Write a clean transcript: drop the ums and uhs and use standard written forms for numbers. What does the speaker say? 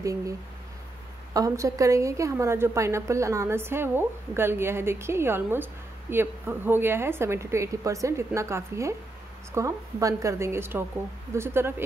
देंगे। अब हम चेक करेंगे कि हमारा जो पाइनएप्पल अनानास है वो गल गया है। देखिए ये ऑलमोस्ट ये हो गया है 70 to 80%, इतना काफ़ी है। इसको हम बंद कर देंगे स्टोव को। दूसरी तरफ।